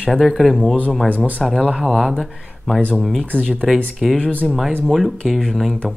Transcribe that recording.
Cheddar cremoso, mais mussarela ralada, mais um mix de 3 queijos e mais molho queijo, né? Então